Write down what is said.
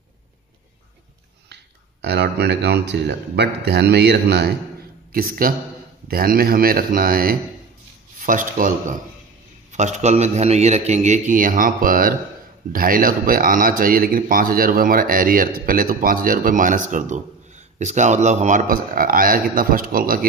Allotment account 3 lakh. But ध्यान में ये रखना है, किसका ध्यान में हमें रखना है, फर्स्ट कॉल का। फर्स्ट कॉल में ध्यान में ये रखेंगे कि यहाँ पर 2.5 लाख रुपए आना चाहिए, लेकिन 5,000 रुपये हमारा एरियर, तो पहले तो 5,000 रुपये माइनस कर दो। इसका मतलब हमारे पास आया कितना फर्स्ट कॉल का?